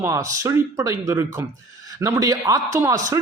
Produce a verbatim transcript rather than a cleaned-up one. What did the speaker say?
செழிப்படைந்திருக்கும். நம்முடைய ஆத்மா.